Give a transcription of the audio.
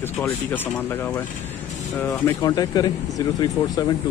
किस क्वालिटी का सामान लगा हुआ है। हमें कांटेक्ट करें 0347।